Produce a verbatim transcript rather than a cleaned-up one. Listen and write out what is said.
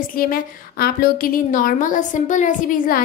इसलिए मैं आप लोगों के लिए नॉर्मल और सिंपल रेसिपीज़ ला।